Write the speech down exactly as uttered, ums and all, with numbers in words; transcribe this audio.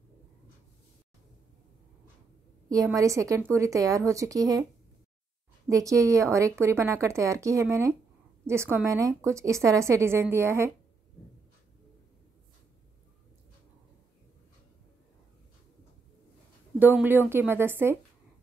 ये हमारी सेकंड पूरी तैयार हो चुकी है। देखिए ये और एक पूरी बनाकर तैयार की है मैंने, जिसको मैंने कुछ इस तरह से डिज़ाइन दिया है। दो उंगलियों की मदद से।